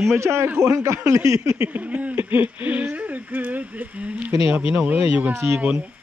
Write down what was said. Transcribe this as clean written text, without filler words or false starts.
ไม่ใช่คนเกาหลี คือนี่ครับพี่น้องเอ้ยอยู่กันสี่คน